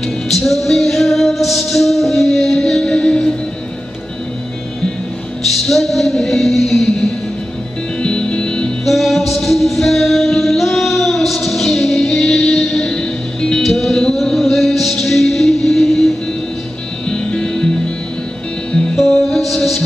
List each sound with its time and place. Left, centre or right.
0.3 s music: centre
5.6 s music: centre
8.0 s music: centre
8.8 s music: centre
13.6 s music: centre
17.1 s music: centre
18.9 s music: centre